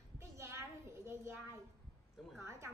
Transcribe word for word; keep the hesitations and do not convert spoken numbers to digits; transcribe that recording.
Cái da nó thì dai dai. Đúng rồi. Còn ở trong.